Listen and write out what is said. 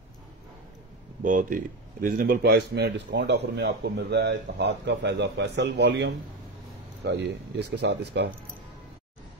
बहुत ही reasonable price में discount offer में आपको मिल रहा है। इत्तेहाद का फैज़ा फैसल वॉल्यूम का ये इसके साथ इसका।